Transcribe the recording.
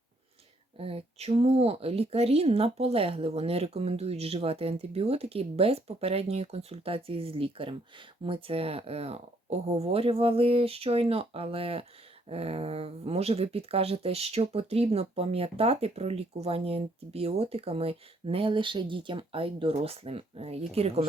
Чому лікарі наполегливо не рекомендують вживати антибіотики без попередньої консультації з лікарем? Ми це оговорювали щойно, але може, ви підкажете, що потрібно пам'ятати про лікування антибіотиками не лише дітям, а й дорослим. Які рекомендації?